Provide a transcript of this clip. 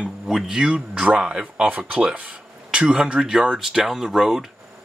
Would you drive off a cliff 200 yards down the road?